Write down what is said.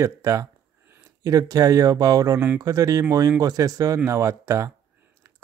였다. 이렇게 하여 바오로는 그들이 모인 곳에서 나왔다.